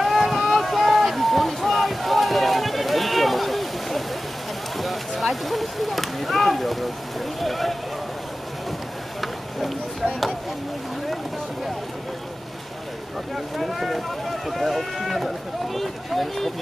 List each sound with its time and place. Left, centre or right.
0.0 s boat: centre
4.7 s a sound: centre
13.6 s speech: centre